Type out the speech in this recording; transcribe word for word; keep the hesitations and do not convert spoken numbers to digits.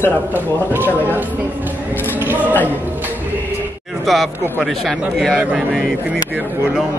Sir आपका बहुत अच्छा लगा। आइए। फिर तो आपको परेशान किया है मैंने, इतनी देर बोला हूँ।